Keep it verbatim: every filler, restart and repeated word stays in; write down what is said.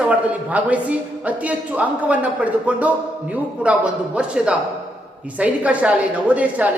ವಾರದಲ್ಲಿ ಭಾಗವಹಿಸಿ ಅತಿ ಹೆಚ್ಚು ಅಂಕವನ್ನು ಪಡೆದುಕೊಂಡು ನೀವು ಕೂಡ ಒಂದು ವರ್ಷದ ಈ ಸೈನಿಕ ಶಾಲೆ, ನವೋದಯ ಶಾಲೆ.